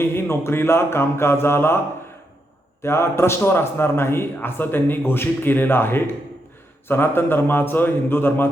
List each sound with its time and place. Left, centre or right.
0.0 s a man's voice: left
2.8 s a man's voice: left